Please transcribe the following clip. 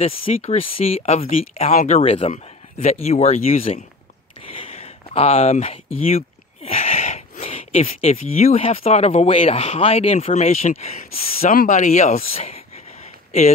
The secrecy of the algorithm that you are using. If you have thought of a way to hide information, somebody else